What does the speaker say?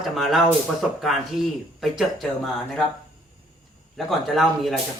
จะมาเล่าประสบการณ์ที่ไปเจอมานะครับ และก่อนจะเล่ามีอะไรจะ